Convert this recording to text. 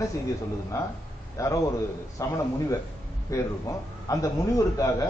செய்தியை சொல்லுதுன்னா, யாரோ ஒரு சமண முனிவர் பேர் இருக்கும், அந்த முனிவருக்காக.